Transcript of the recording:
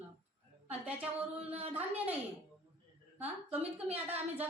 आणि त्याच्यावरून धान्य नाही आहे. हां, कमीत कमी आता आम्ही.